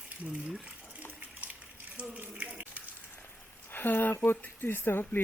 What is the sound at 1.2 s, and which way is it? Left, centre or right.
Bathtub, right.